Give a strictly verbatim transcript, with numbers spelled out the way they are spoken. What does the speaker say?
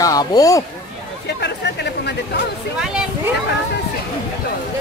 Acabó. Si es para usted que le ponga de todo, sí. Vale. Si es para usted, sí, de todo.